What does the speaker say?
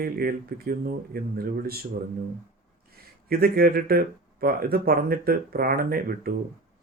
ഏൽപ്പിക്കുന്നു എന്ന് നിലവിളിച്ചു പറഞ്ഞു. ഇത് പറഞ്ഞിട്ട് പ്രാണനെ വിട്ടു.